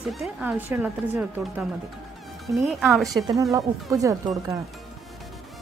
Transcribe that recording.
ആവശ്യമുള്ളത്ര ചേർത്ത് കൊടുത്താൽ മതി. ഇനി ആവശ്യത്തിനുള്ള ഉപ്പ് ചേർത്ത് കൊടുക്കണം.